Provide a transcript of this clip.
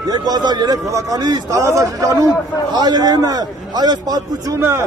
2003 թվականից տարածաշրջանում հայերենը, հայոց պատմությունը։